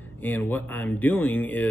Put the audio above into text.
And what I'm doing is